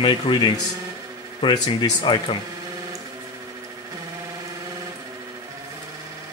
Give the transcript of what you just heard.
Make readings pressing this icon.